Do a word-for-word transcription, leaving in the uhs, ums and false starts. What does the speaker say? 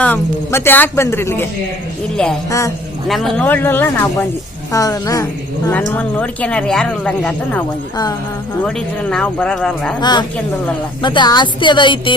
ಹಾ, ಮತ್ತೆ ಯಾಕೆ ಬಂದ್ರಿ ಇಲ್ಲಿಗೆ? ಇಲ್ಲೇ ನಮ್ಮನ್ನ ನೋಡ್ಲಿಲ್ಲ, ನಾವು ಬಂದ್ವಿ. ಹೌದನಾ? ನನ್ನ ಮುಂದೆ ನೋಡ್ಕೊನಾರ ಯಾರು ಇಲ್ದಂಗಾತ ನಾವು ಬಂದ್ವಿ. ಹಾ ಹಾ ನೋಡಿದ್ರೆ ನಾವು ಬರೋರಲ್ಲ, ನೋಡ್ಕೊಂಡಲ್ಲ. ಮತ್ತೆ ಆಸ್ತಿ ಅದ ಐತಿ.